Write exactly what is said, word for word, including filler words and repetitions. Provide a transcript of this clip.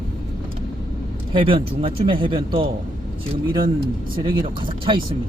해변 중간쯤에 해변 또 지금 이런 쓰레기로 가득 차 있습니다.